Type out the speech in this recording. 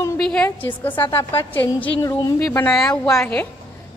भी है जिसके साथ आपका चेंजिंग रूम भी बनाया हुआ है।